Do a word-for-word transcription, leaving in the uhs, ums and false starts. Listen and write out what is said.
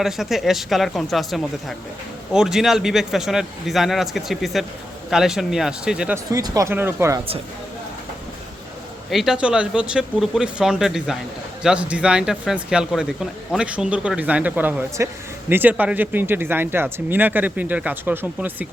সাথে ash colour কন্ট্রাস্টের মধ্যে থাকবে। অরিজিনাল বিবেক ফ্যাশনের ডিজাইনার আজকে থ্রি পিসের কালেকশন নিয়ে আসছি, যেটা সুইচ কটনের উপর আছে। এইটা চলে আসবে হচ্ছে পুরোপুরি ফ্রন্টের ডিজাইনটা। জাস্ট ডিজাইনটা ফ্রেন্ডস খেয়াল করে দেখুন, অনেক সুন্দর করে ডিজাইনটা করা হয়েছে। নিচের পাড়ের যে প্রিন্টের ডিজাইনটা আছে, মিনাকারি প্রিন্টের কাজ করা, সম্পূর্ণ।